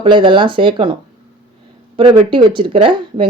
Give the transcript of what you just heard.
இதெல்லாம் சேர்க்கணும். அப்புறம் வெட்டி வச்சுருக்கிற.